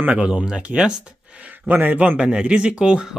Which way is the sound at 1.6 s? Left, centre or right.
Right.